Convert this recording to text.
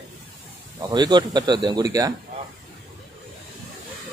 ఒక 1000 కోట్లు ఖర్చు అవుద్ది గుడికా?